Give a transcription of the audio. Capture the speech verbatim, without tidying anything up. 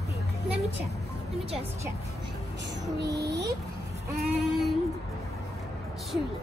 Let me check. Let me just check. Tree and tree.